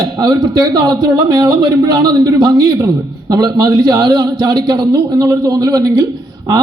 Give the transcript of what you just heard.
ആ ഒരു പ്രത്യേക താളത്തിലുള്ള മേളം വരുമ്പോഴാണ് അതിന്റെ ഒരു ഭംഗി കിട്ടുന്നത്. നമ്മൾ മതിൽ ചാടുകയാണ്, ചാടിക്കടന്നു എന്നുള്ളൊരു തോന്നൽ വന്നെങ്കിൽ ആ